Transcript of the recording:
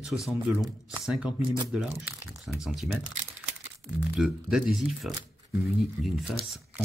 60 de long, 50 mm de large, 5 cm, d'adhésif muni d'une face.